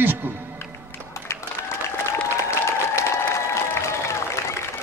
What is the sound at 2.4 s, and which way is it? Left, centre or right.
Applause, left.